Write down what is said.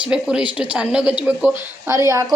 ಹಚ್ಬೇಕು ರೀ, ಇಷ್ಟು ಚೆನ್ನಾಗಿ ಹಚ್ಬೇಕು. ಆದರೆ ಯಾಕೋ.